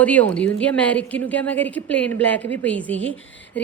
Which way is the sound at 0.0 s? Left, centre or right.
Centre.